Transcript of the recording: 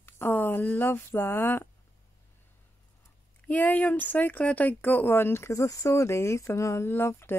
Oh, I love that. Yeah, I'm so glad I got one because I saw these and I loved